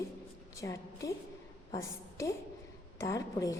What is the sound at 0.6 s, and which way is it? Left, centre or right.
A woman's voice, centre.